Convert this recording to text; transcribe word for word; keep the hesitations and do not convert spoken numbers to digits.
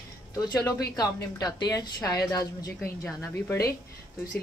तो चलो भी काम निपटाते हैं, शायद आज मुझे कहीं जाना भी पड़े, तो इसीलिए।